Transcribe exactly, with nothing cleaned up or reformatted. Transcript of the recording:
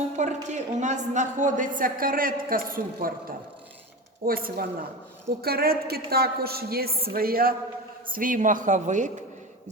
Супорті у нас знаходиться каретка супорта. Ось вона. У каретки також є своя, свій маховик.